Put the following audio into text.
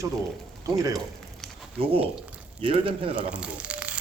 도 동일해요. 요거 예열된 팬에다가 하는 거.